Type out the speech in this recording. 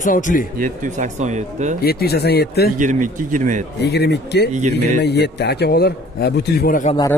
93lik. 787 787 22 27. 22 27. Aka, hozir bu telefon raqamlari.